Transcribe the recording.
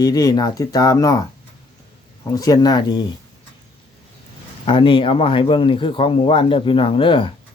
ดีน่าติดตามเนาะ ของเซียนนาดี อันนี้เอามาให้เบิ่งนี่คือของหมู่บ้านเด้อพี่น้องเด้อ